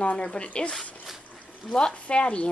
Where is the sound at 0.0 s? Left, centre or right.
Left.